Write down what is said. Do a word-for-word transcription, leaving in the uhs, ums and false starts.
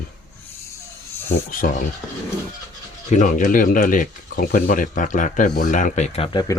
หกสอง พี่น้องอย่าลืมได้เลขของเพิ่นบ่ได้ปากหลักได้บนล่างไปกลับได้พี่